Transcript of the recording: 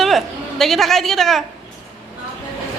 দেখি থাকা, এদিকে দেখা।